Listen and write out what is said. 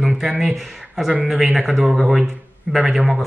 Tenni. Az a növénynek a dolga, hogy bemegy a maga.